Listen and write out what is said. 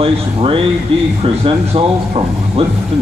Place, Ray D. Crescenzo from Clifton,